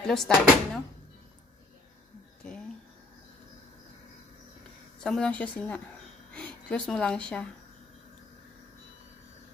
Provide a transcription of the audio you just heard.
Close tayo, no? Okay. Sa mo lang siya sina. Close mo lang siya.